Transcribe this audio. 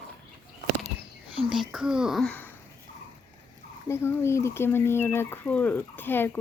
দেখো দেখো এইদিকে মানে ওরা খ্যার।